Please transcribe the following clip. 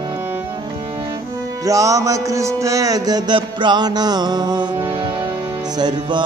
Ramakrishna கத பிராணா சர்வ.